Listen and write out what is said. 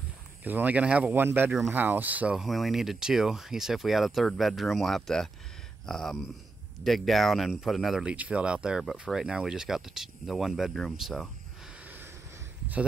Because we're only going to have a one bedroom house, so we only needed two. He said if we had a third bedroom, we'll have to dig down and put another leach field out there. But for right now, we just got the one bedroom. So.